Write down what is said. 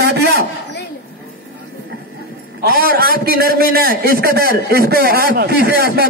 दिया और आपकी नरमी ने इस कदर इसको आप तीसरे आसमान।